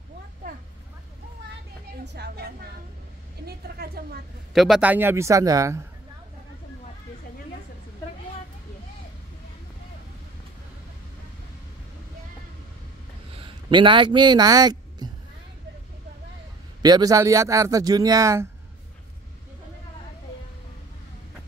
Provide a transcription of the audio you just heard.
Muat kah? Insya Allah muat. Ini truk aja muat. Coba tanya bisa nggak? Truk aja muat. Biasanya masuk sini. Truk muat. Iya. Mi naik, Mi naik. Biar bisa lihat air terjunnya.